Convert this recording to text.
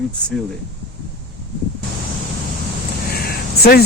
Цвіли. Цей